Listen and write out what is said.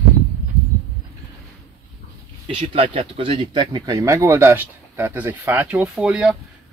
És itt látjátok az egyik technikai megoldást, tehát ez egy fátyolfólia.